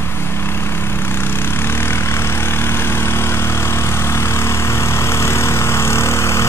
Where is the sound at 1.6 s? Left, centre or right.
Left.